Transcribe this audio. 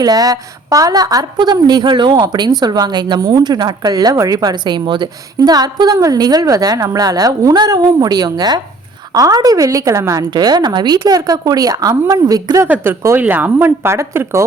பல அற்புதம் நிகழும் அப்படின்னு சொல்லுவாங்க. இந்த 3 நாட்கள்ல வழிபாடு செய்யும் போது இந்த அற்புதங்கள் நிகழ்வதை நம்மளால உணரவும் முடியுங்க. ஆடி வெள்ளிக்கிழமை அன்று நம்ம வீட்டில் இருக்கக்கூடிய அம்மன் விக்கிரகத்திற்கோ இல்லை அம்மன் படத்திற்கோ